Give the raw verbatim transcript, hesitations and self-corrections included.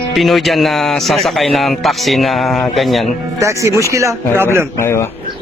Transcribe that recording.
Pinoy dyan na sasakay ng taxi na ganyan. Taxi مشكلة problem. Aywa.